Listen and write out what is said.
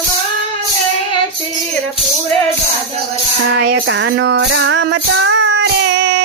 રે શિરપુરે જાદવરાય. હાય કાનો રમતો રે.